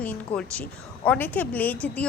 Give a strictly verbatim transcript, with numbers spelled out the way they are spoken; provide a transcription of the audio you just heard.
Clean করছি। অনেকে blade দিয়ে।